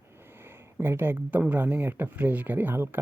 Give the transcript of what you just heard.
গাড়িটা একদম রানিং, একটা ফ্রেশ গাড়ি, হালকা।